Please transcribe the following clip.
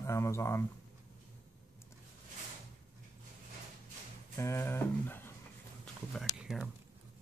Amazon. And let's go back here.